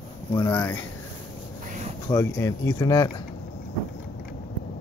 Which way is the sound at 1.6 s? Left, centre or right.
Right.